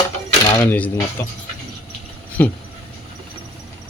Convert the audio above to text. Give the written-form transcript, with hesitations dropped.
బాగా చేసింది మొత్తం.